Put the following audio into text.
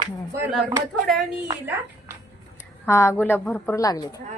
बरं, मग थोड्या वेळाने येईल हा. हा, गुलाब भरपूर लागले.